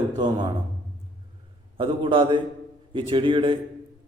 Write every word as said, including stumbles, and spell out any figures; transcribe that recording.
ഉത്തമമാണ്. അതുകൂടാതെ ഈ ചെടിയുടെ